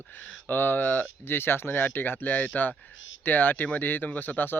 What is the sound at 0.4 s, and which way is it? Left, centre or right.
Speech, left.